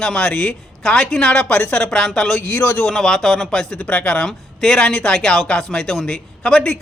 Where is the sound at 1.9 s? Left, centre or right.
Centre.